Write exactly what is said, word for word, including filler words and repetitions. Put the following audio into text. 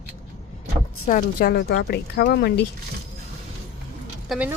સારું, ચાલો તો આપણે ખાવા માંડી. તમે.